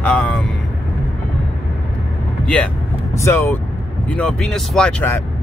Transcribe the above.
Yeah. So, you know, Venus flytrap.